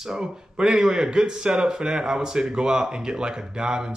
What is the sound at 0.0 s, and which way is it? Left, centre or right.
Speech, centre.